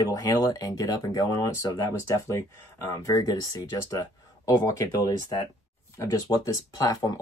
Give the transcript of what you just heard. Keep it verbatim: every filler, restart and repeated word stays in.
Able to handle it and get up and going on it. So that was definitely um, very good to see, just the overall capabilities that of just what this platform.